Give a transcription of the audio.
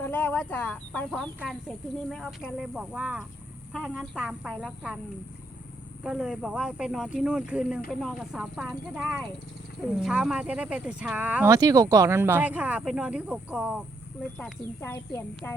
ตอนแรกว่าจะไปพร้อมกันเสร็จที่นี่แม่ออฟกันเลยบอกว่า ถ้างั้นตามไปแล้วกัน ก็เลยบอกว่าไปนอนที่นู่นคืนหนึ่งไปนอนกับสาวปานก็ได้ตื่นเช้ามาจะได้ไปแต่เช้า อ๋อที่กกอกนั่นบ่ ใช่ค่ะ ไปนอนที่กกอกเลยตัดสินใจเปลี่ยนใจ